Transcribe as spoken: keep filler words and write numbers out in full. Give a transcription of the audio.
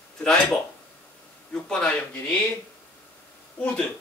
드라이버 육 번 아이언 길이, 우드.